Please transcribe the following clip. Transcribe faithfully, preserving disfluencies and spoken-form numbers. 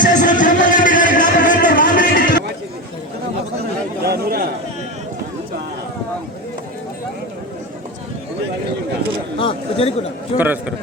చేసిన తిరుమల రెడ్డి గారి జ్ఞాపకార్థం రామిరెడ్డి. కరో.